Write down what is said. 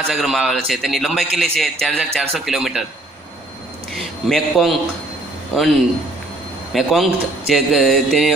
મહાસાગરમાં આવેલો છે. તેની લંબાઈ કેટલી છે? 4400 કિલોમીટર. મેકોંગ જે તેની